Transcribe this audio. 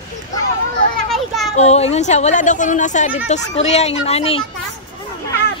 Oh, ingon siya wala daw kuno nasa didto sa Korea ingon ani.